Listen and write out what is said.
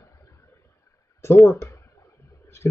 Thorpe. It's going